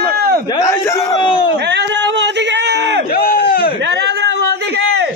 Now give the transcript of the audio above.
Jai Shri Ram. Narendra Modi के, नरेंद्र मोदी के।